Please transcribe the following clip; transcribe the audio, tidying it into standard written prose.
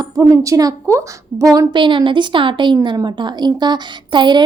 అప్పటి నుంచి నాకు బోన్ పెయిన్ అన్నది స్టార్ట్ అయ్యిందనమాట. ఇంకా థైరాయిడ్.